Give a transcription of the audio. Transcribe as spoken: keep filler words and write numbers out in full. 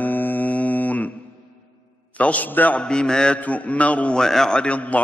فاصدع بما تؤمر وأعرض.